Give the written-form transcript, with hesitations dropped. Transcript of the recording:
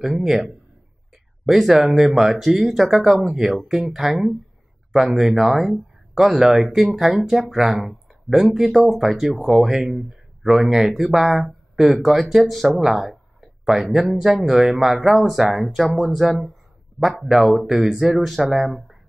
Ứng nghiệm. Bây giờ người mở trí cho các ông hiểu Kinh Thánh, và người nói, có lời Kinh Thánh chép rằng Đấng Kitô phải chịu khổ hình, rồi ngày thứ ba từ cõi chết sống lại, phải nhân danh người mà rao giảng cho muôn dân, bắt đầu từ Jerusalem.